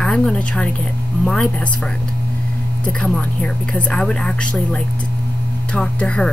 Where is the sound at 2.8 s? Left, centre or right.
Centre.